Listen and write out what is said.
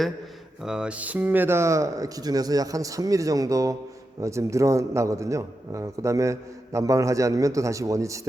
10m 기준에서 약 한 3mm 정도 지금 늘어나거든요. 그 다음에 난방을 하지 않으면 또 다시 원위치.